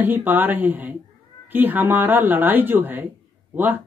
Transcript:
नहीं पा रहे हैं कि हमारा लड़ाई जो है वह।